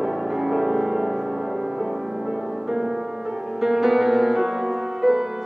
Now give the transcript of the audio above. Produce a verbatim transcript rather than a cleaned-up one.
(no speech)